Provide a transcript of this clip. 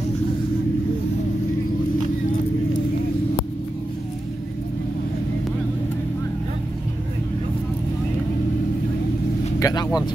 Get that one.